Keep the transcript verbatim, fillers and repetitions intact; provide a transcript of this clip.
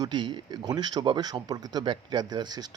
দুটি ঘনিষ্ঠভাবে সম্পর্কিত ব্যাকটেরিয়া দ্বারা সৃষ্ট।